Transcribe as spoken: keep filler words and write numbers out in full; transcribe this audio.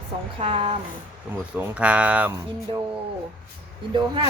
สงคราม สมุทรสงคราม อินโด อินโดห้า